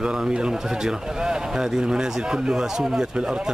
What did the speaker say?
البراميل المتفجرة. هذه المنازل كلها سويت بالأرض.